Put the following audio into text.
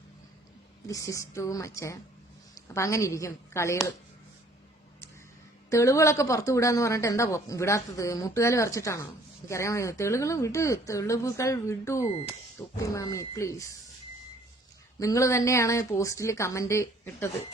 This is too much. അപ്പം അങ്ങനെ ഇരിക്കും കളികൾ. തെളിവുകളൊക്കെ പുറത്തു വിടാന്ന് പറഞ്ഞിട്ട് എന്താ വിടാത്തത്? മുട്ടുകാല് പറിച്ചിട്ടാണോ? എനിക്കറിയാൻ വയ്യ. തെളിവുകൾ വിട്, തെളിവുകൾ വിടൂ തൊപ്പി മാമി, പ്ലീസ്. നിങ്ങൾ തന്നെയാണ് പോസ്റ്റിൽ കമന്റ് ഇട്ടത്.